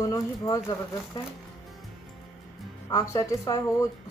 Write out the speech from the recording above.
दोनों ही बहुत ज़बरदस्त हैं, आप सेटिस्फाई हो।